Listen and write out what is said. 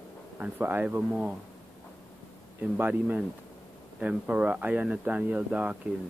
And forevermore. Embodiment, Emperor Aya Nathaniel Dawkins.